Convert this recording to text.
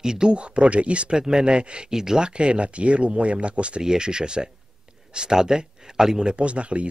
I duh prođe ispred mene i dlake na tijelu mojem nakostriješiše se. Stade, ali mu ne poznah lice.